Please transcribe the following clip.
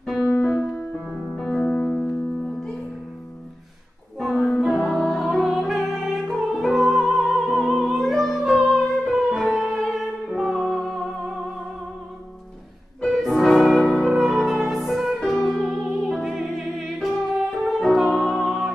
Pronti? Quando la pecora io vo in maremma, mi sembra d'esser giudice notaio.